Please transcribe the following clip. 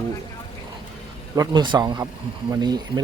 รถมือสองครับ วันนี้ไม่